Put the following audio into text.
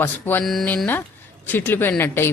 పసుపు అన్నీ చిట్లు పోయినట్టు.